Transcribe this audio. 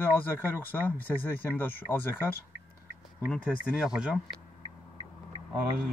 Az yakar yoksa vitesteyken mi daha az yakar? Bunun testini yapacağım. Aracın.